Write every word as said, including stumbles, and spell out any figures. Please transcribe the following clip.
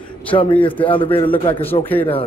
Tell me if the elevator look like it's okay down.